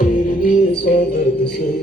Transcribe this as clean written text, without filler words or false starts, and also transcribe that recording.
मेरे लिए सौ दर्द से।